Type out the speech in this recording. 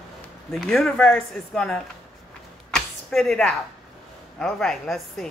The universe is going to spit it out. All right, let's see.